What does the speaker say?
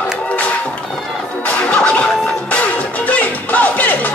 (no speech)